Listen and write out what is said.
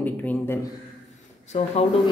Between them. So how do we